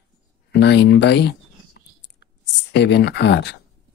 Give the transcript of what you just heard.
9/7 R।